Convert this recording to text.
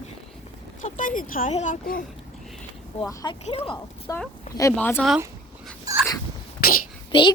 턱까지 다 해갖고 뭐 할 필요가 없어요. 네, 맞아요. 왜?